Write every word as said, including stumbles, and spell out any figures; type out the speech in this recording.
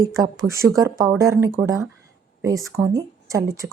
Cup sugar పౌడర్ని కూడా వేసుకొని చల్లించుకో.